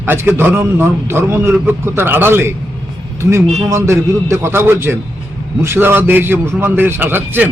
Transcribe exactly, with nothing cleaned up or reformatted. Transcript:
আজকে ধর্ম ধর্মনিরপেক্ষতার আড়ালে তুমি মুসলমানদের বিরুদ্ধে কথা বলছেন, মুর্শিদাবাদে এসে মুসলমানদের শাসাচ্ছেন।